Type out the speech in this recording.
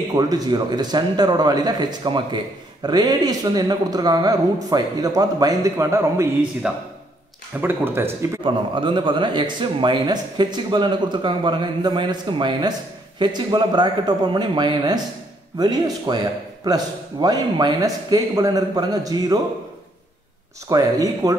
Equal to 0. இது சென்டரோட value தான் h, k. Radius வந்து என்ன கொடுத்துருக்காங்க? √5. இதை பார்த்து பயந்துக்க வேண்டாம், ரொம்ப ஈஸி தான். எப்படி கொடுத்தாச்சு, இப்படி பண்ணணும். அது வந்து பார்த்தீங்கன்னா எக்ஸ் மைனஸ் ஹெச்சுக்கு பதிலாக என்ன கொடுத்துருக்காங்க பாருங்க, இந்த மைனஸ்க்கு மைனஸ், ஹெச்சுக்கு பதிலாக ப்ராக்கெட் ஓப்பன் பண்ணி மைனஸ், வெளியே square, plus Y minus கேக்கு பதிலாக என்ன இருக்கு பாருங்க, 0 ஸ்கொயர் ஈக்குவல்.